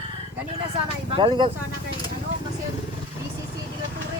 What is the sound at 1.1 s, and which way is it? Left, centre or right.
Speech, centre.